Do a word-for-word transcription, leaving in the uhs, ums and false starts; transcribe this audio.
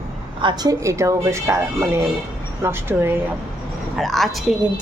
আছে, এটাও বেশ মানে নষ্ট হয়ে যাবে। আর আজকে কিন্তু।